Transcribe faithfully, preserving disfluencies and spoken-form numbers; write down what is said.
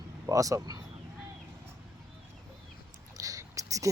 பாசம்.